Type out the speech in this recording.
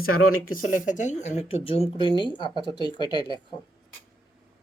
আরও অনেক কিছু লেখা যায়, আমি একটু জুম করে নিই, আপাতত এই কয়টাই লেখো।